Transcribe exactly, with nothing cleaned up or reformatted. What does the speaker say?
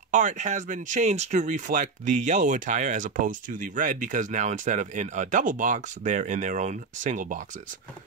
Art has been changed to reflect the yellow attire as opposed to the red, because now instead of in a double box, they're in their own single boxes.